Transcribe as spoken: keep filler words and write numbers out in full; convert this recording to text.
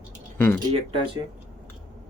হুম। এই একটা আছে।